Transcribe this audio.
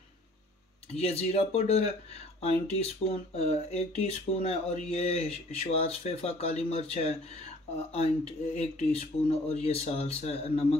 ये ज़ीरा पाउडर है 1 टीस्पून, 1 टीस्पून है। और ये श्वास फेफा काली मिर्च है 1 टीस्पून। और ये साल्स है, नमक।